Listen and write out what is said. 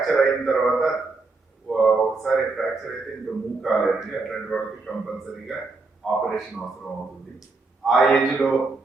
Fracture అయిన తర్వాత ఒకసారి ఫ్రాక్చర్ అయితే ఇంకా మూవ్ కాలేదండి. అట్లాంటి వాళ్ళకి కంపల్సరీగా ఆపరేషన్ అవసరం అవుతుంది. ఆ ఏజ్లో.